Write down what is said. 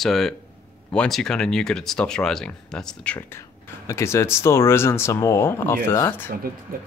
So once you kind of nuke it, it stops rising. That's the trick. Okay, so it's still risen some more after that. But